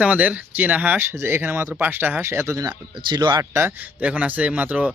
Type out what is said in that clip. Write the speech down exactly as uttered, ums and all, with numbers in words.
আমাদের চীনা হাঁস, যে এখানে মাত্র পাঁচটা হাঁস, এতদিন ছিল আটটা, তো এখন আছে মাত্র।